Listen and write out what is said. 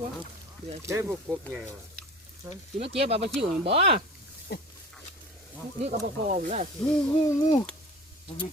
ใช่พวกกบใหญ่ว่ะ สิมาเก็บเอาไปซิวนี่บ่ นี่ก็บ่พอเลย งูงูงู